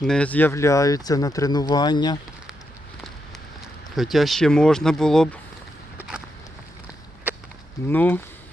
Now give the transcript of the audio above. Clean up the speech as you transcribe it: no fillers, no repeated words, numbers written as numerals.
Не з'являються на тренування. Хоча ще можна було б. Ну.